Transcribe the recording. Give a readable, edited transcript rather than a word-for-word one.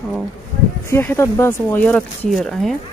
في حتت بقى صغيرة كتير اهي.